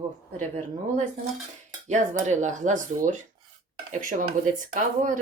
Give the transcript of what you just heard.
Перевернула, зняла. Я зварила глазурь. Якщо вам буде цікаво.